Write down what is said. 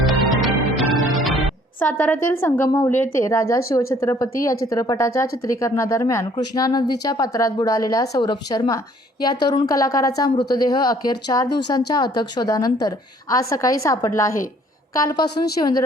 साताऱ्यातील संगम माहुली येथे राजा शिवछत्रपती या चित्रपटाच्या चित्रीकरणादरम्यान कृष्णा नदीच्या पात्रात बुडालेल्या सौरभ शर्मा या तरुण कलाकाराचा मृतदेह अखेर 4 दिवसांच्या अथक शोधानंतर आज सकाळी सापडला आहे. कालपासून शिवेंद्र.